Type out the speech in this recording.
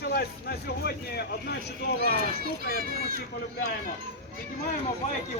На сьогодні одна чудова штука, яку ми всі полюбляємо. Піднімаємо байки.